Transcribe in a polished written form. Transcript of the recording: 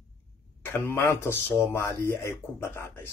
Kan maanta Soomaaliya ay ku dhaqaaqayso.